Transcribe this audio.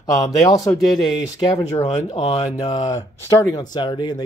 They also did a scavenger hunt on starting on Saturday, and they